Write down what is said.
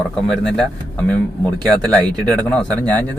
ഉറക്കം വരുന്നില്ല. അമ്മ മുറിക്കകത്ത് ലൈറ്റ് ഇട്ട് കിടക്കണം. അവസാനം ഞാൻ ചെന്ന്.